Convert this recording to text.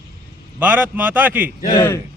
భారత్ మాతాకి.